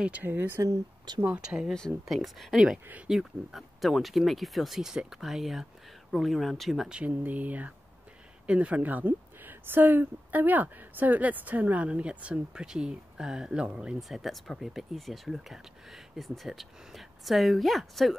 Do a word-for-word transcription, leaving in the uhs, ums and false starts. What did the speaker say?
Potatoes and tomatoes and things. Anyway, you don't want to make you feel seasick by uh, rolling around too much in the uh, in the front garden. So there we are. So let's turn around and get some pretty uh, laurel instead. That's probably a bit easier to look at, isn't it? So yeah, so.